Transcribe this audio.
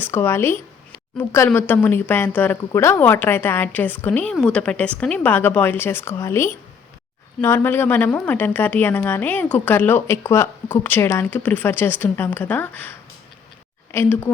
చేసుకోవాలి. ముక్కలు మొత్తం మునిగిపోయేంత వరకు కూడా వాటర్ అయితే యాడ్ చేసుకుని మూత పెట్టేసుకుని బాగా బాయిల్ చేసుకోవాలి. నార్మల్గా మనము మటన్ కర్రీ అనగానే కుక్కర్లో ఎక్కువ కుక్ చేయడానికి ప్రిఫర్ చేస్తుంటాం కదా. ఎందుకు?